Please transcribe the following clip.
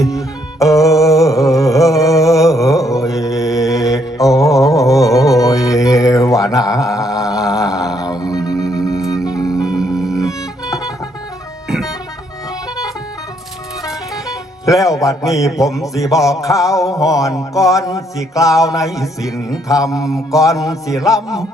เอ้ย โอ้ย ว่าน้ำ แล้วบัดนี้ผมสิบอกข่าวฮ้อน ก่อนสิกล่าวในศีลธรรม ก่อนสิลำ